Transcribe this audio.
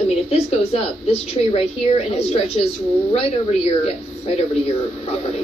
I mean, if this goes up, this tree right here, and it stretches right over to your property.